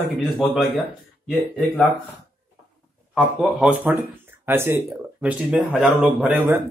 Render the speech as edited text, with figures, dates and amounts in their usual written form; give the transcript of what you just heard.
कि बिजनेस बहुत बढ़ गया। ये 1 लाख आपको हाउस फंड ऐसे वेस्टीज में हजारों लोग भरे हुए हैं।